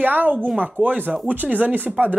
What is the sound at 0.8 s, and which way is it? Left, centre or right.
Speech, right.